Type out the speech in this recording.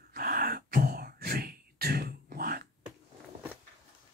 5, 4, 3, 2, 1.